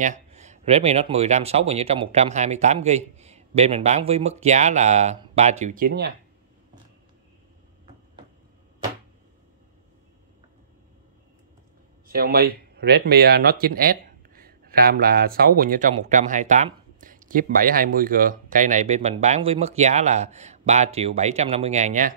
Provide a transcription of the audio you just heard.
Nha. Redmi Note 10 RAM 6 bộ nhớ trong 128 GB. Bên mình bán với mức giá là 3,9 triệu nha. Xiaomi Redmi Note 9S, RAM là 6 bộ nhớ trong 128, chip 720G. Cây này bên mình bán với mức giá là 3.750.000 nha.